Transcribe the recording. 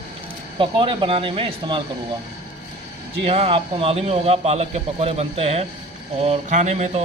पकौड़े बनाने में इस्तेमाल करूँगा। जी हाँ, आपको मालूम ही होगा पालक के पकौड़े बनते हैं और खाने में तो।